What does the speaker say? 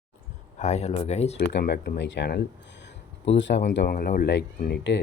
Hi hello guys, welcome back to my channel. புதுசாக வந்தவங்களாம் ஒரு like பண்ணிவிட்டு.